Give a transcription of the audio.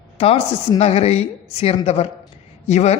தார்சிஸ் நகரை சேர்ந்தவர். இவர்.